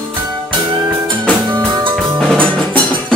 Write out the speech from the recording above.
(no speech)